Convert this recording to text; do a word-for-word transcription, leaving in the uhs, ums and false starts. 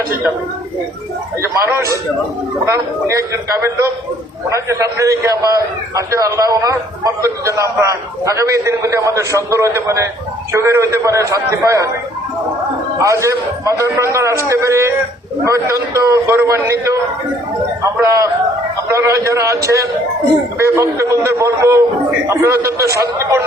কাছে যাবে। এই যে মানুষ, ওনার উনি একজন কামের লোক, ওনাকে সামনে রেখে আমার আসলে আল্লাহ ওনার বরকতের জন্য আমরা আগামী দিনগুলি আমাদের সুন্দর হতে পারে, সুখের হতে পারে, শান্তি পায়। আজ মাজার প্রাঙ্গণ আসতে পেরে অত্যন্ত গৌরবান্বিত আমরা। আপনারা যারা আছেন, আমি ভক্তবৃন্দের বলবো, আপনারা অত্যন্ত শান্তিপূর্ণ।